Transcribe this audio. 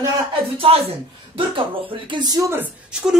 Advertising. دركا نروحوا لل consumers. شكون؟